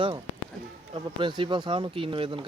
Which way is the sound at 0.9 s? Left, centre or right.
Centre.